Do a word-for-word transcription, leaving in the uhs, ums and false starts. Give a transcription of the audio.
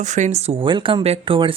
Friends, welcome back to our.